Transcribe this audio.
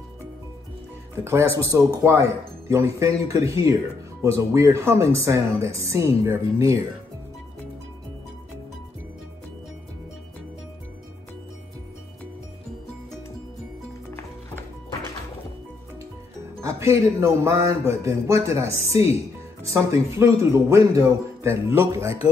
The class was so quiet, the only thing you could hear was a weird humming sound that seemed very near. I paid it no mind, but then what did I see? Something flew through the window that looked like a